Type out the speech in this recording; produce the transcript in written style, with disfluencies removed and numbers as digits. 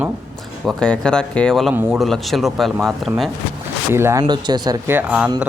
ఒక ఎకరా కేవలం 3 లక్షల రూపాయలు మాత్రమే. ఈ ల్యాండ్ వచ్చేసరికి ఆంధ్ర.